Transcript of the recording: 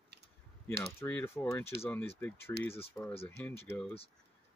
You know, 3 to 4 inches on these big trees as far as a hinge goes.